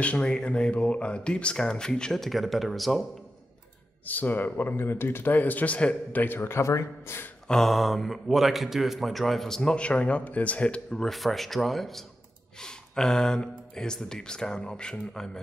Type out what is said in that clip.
Additionally, enable a DeepScan feature to get a better result. So what I'm going to do today is just hit data recovery. What I could do if my drive was not showing up is hit refresh drives. And here's the deep scan option I mentioned.